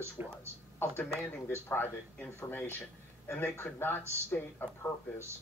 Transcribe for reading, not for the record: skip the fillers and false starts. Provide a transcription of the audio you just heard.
Was of demanding this private information, and they could not state a purpose.